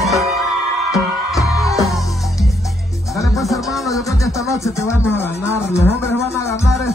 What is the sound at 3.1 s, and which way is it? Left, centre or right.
Music, centre.